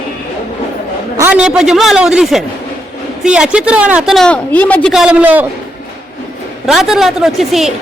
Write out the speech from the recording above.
ఆ నేపథ్యంలో అలా వదిలేశారు. ఈ అచ్యుతరావు అని అతను ఈ మధ్య కాలంలో రాత్రి రాత్రులు వచ్చేసి.